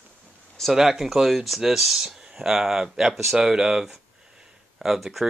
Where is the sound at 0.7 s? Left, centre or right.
Centre.